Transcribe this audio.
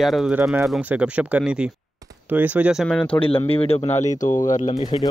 यार ज़रा मैं आप लोगों से गपशप करनी थी, तो इस वजह से मैंने थोड़ी लंबी वीडियो बना ली। तो अगर लंबी वीडियो।